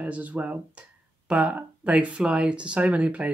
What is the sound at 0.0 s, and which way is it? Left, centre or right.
Speech, right.